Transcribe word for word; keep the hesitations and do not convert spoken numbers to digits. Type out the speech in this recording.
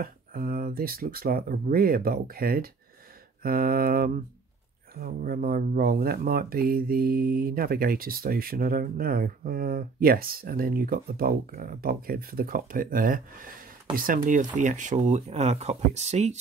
Uh, this looks like the rear bulkhead. Um, or am I wrong? That might be the navigator station. I don't know. Uh, yes, and then you've got the bulk uh, bulkhead for the cockpit there. The assembly of the actual uh, cockpit seat.